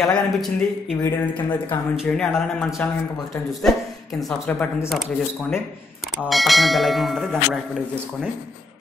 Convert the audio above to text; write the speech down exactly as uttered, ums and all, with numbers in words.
ఎలా అనిపించింది ఈ వీడియో అనేది కింద అయితే కామెంట్ చేయండి. అండ్ అలానే మన ఛానల్ కనుక ఫస్ట్ టైం చూస్తే కింద సబ్స్క్రైబ్ బటన్ ఉంది, సబ్స్క్రైబ్ చేసుకోండి. పక్కన బెల్ ఐకాన్ ఉంటుంది, దాన్ని కూడా యాక్టివేట్ చేసుకోండి.